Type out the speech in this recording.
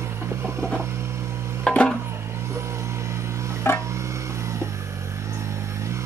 (no speech)